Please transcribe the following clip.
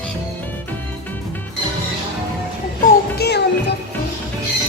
오빠 어깨에 앉았어.